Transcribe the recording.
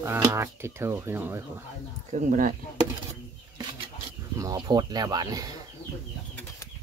ปาดทิโทพี่น้องเอ้ย ครึ่งบ่ได้ หมอโพดแล้วบาดนี้